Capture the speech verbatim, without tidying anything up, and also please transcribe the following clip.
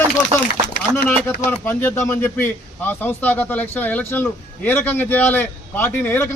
కోసం అన్న నాయకత్వాన్ని పనిచేద్దామని చెప్పి ఆ సంస్థాగత ఎలక్షన్ ఎలక్షన్లు ఏ రకంగా చేయాలి, పార్టీని ఏ రకంగా.